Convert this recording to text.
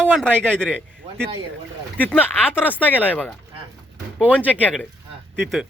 वनराई काहीतरी आहे. तिथनं आत रस्ता गेलाय बघा पवन चक्क्याकडे तिथं.